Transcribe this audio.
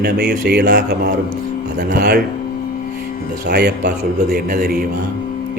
எண்ணமே செயலாக மாறும். அதனால் இந்த சாயப்பா சொல்வது என்ன தெரியுமா?